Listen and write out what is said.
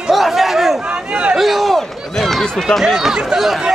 Ne, v bistvu tam ne.